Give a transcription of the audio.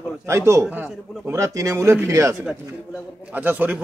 তাই তো? তোমরা তৃণমূলে ফিরে আসলে। আচ্ছা শরীফ।